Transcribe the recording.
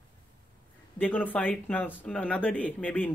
They're going to fight another day, maybe in